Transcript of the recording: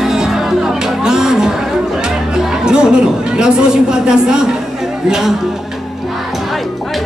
La, la. Nu, nu, nu. Vreau să o și în partea asta. La.